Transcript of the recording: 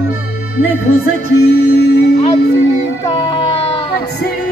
Nech ho zatím, Ať si lítá! Ať si.